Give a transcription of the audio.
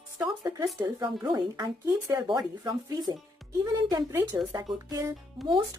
Stops the crystal from growing and keeps their body from freezing, even in temperatures that would kill most